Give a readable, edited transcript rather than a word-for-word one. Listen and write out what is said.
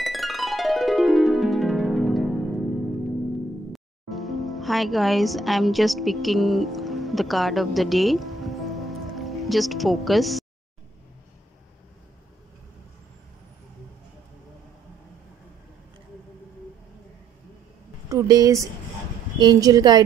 Hi guys, I'm just picking the card of the day. Just focus. Today's angel guidance.